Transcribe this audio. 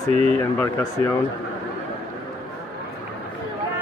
See Embarcación.